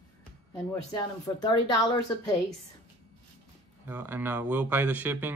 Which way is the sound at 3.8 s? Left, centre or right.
Centre.